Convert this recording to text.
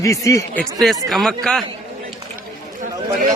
BC express Kamakhya.